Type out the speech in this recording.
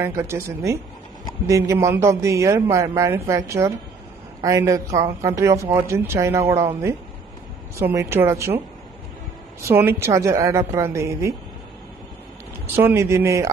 వచ్చేసింది. దీనికి month of the year, manufacture and country of origin China కూడా ఉంది. సో మీరు చూడొచ్చు, sonic charger adapter అంది ఇది. సో నేను దీన్ని